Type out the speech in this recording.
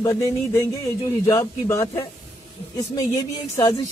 बनने नहीं देंगे। ये जो हिजाब की बात है, इसमें ये भी एक साजिश।